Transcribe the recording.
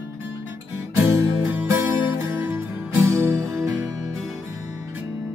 (no speech)